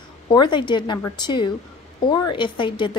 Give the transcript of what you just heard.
or they did number 2, or if they did the